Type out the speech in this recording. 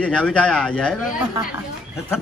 Nhà chơi à, dễ lắm. Thích.